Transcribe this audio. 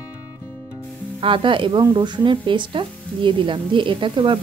আদা এবং রসুনের পেস্টটা দিয়ে দিলাম। দিয়ে এটাকে আবার